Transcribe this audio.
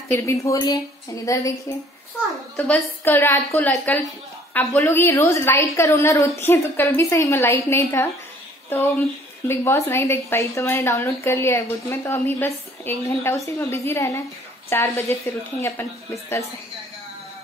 फिर भी धो लिए। इधर देखिए, तो बस कल रात को, कल आप बोलोगे रोज लाइट का रोना रोती है, तो कल भी सही में लाइट नहीं था तो बिग बॉस नहीं देख पाई, तो मैंने डाउनलोड कर लिया है बूट में। तो अभी बस 1 घंटा उसी में बिजी रहना है, 4 बजे फिर उठेंगे अपन बिस्तर से।